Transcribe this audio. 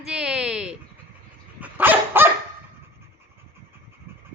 যে।